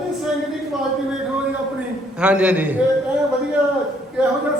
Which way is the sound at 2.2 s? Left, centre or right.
Centre.